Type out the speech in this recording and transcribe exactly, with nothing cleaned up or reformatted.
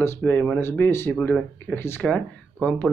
Plus B A minus B C plus D किसका है? Compound.